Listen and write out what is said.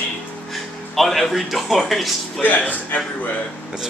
On every door. Just Yeah, just everywhere. That's